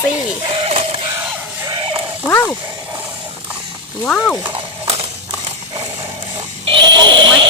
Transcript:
ซี่ ว้าว ว้าว Oh my.